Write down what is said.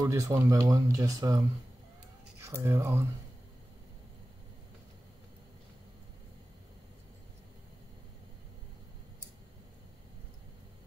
This one by one, just try it on.